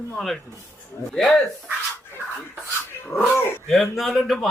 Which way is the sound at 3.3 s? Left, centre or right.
Left.